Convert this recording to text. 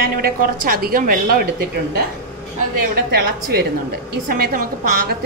ഞാനിവിടെ കുറച്ചധികം വെള്ളം എടുത്തിട്ടുണ്ട്. അത് ഇവിടെ തിളച്ച് വരുന്നുണ്ട്. ഈ സമയത്ത് നമുക്ക് പാകത്തിന്